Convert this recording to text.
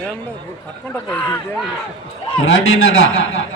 రెడీనగా.